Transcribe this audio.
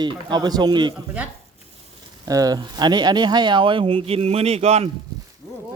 เอาไปส่งอีก ประหยัด เออ อันนี้ให้เอาไว้หุงกินมื้อนี้ก่อน